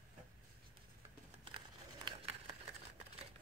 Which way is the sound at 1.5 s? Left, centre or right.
Right.